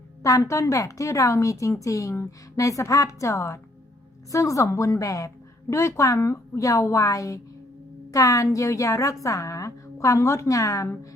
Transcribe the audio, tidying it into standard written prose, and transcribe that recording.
ตามต้นแบบที่เรามีจริงๆ ในสภาพจอด ซึ่งสมบูรณ์แบบด้วยความเยาว์วัย การเยียวยารักษา ความงดงาม